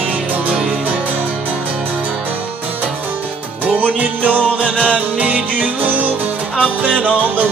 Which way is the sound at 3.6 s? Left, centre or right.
Right.